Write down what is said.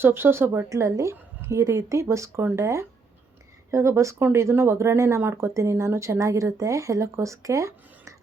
ಸೊಪ್ಪು ಸೋಸೋ ಬಟ್ಲಲ್ಲಿ ಈ ರೀತಿ ಬಸ್ಕೊಂಡೆ. ಇವಾಗ ಬಸ್ಕೊಂಡು ಇದನ್ನು ಒಗ್ಗರಣೆನ ಮಾಡ್ಕೊತೀನಿ ನಾನು, ಚೆನ್ನಾಗಿರುತ್ತೆ ಎಲ್ಲ ಕೋಸಿಗೆ.